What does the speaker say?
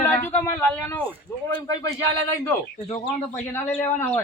લાગ્યું કે મારા લાલિયાનો છોકરો એમ કઈ પૈસા આલ્યા નહીં તો. તે છોકરાને તો પૈસા ના લઈ લેવાના હોય.